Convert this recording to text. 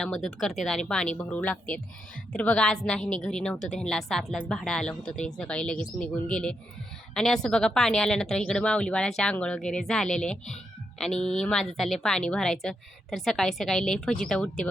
मदत करतात आणि पाणी भरू लागतात. तर बघा आज नाही घरी नव्हतं, तर ह्यांना 7लाच भाडं आलं होतं, तर हे सकाळी लगेच निघून गेले. आणि असं बघा पाणी आल्यानंतर इकडं माऊली बाळाचे आंघोळ वगैरे झालेले आणि माझं चालले पाणी भरायचं. तर सकाळी सकाळी लई फजिता उठते.